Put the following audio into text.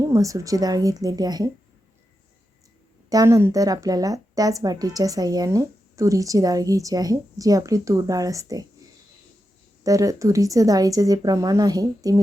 मसूरची डाळ घेतलेली आहे. त्यानंतर आपल्याला त्याच वाटीच्या साहाय्याने तुरीची डाळ घ्यायची आहे, जी आपली तूर डाळ असते. तर तुरीचं डाळीचं जे प्रमाण आहे ते मी